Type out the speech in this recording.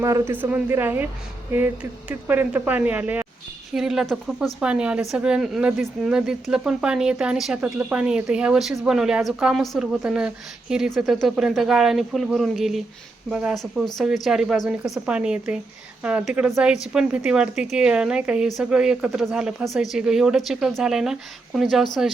मारुतीचं मंदिर आहे हे, तिथपर्यंत पाणी आले. हिरीला तर खूपच पाणी आले. सगळ्या नदीतलं पण पाणी येतं आणि शेतातलं पाणी येतं. ह्या वर्षीच बनवले, अजून कामच सुरू होतं ना हिरीचं, तर तोपर्यंत गाळाने फुल भरून गेली. बघा असं सगळे चारी बाजूने कसं पाणी येते. तिकडं जायची पण भीती वाटते की नाही का, हे सगळं एकत्र झालं फसायची. एवढं चिखल झालं आहे ना, कुणी जाऊ.